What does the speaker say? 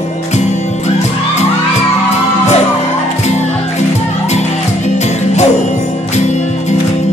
Hey. Ho.